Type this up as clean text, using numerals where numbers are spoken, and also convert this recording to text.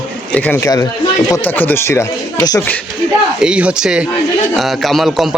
এখানকার প্রত্যক্ষদর্শীরা। দর্শক, এই হচ্ছে কামাল কোম্পানি।